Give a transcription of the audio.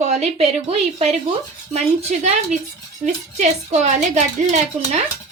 పెరుగు. ఈ పెరుగు మంచిగా విస్క్ చేసుకోవాలి, గడ్డలు లేకుండా.